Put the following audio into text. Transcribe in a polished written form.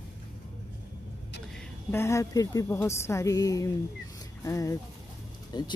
बाहर फिर भी बहुत सारी।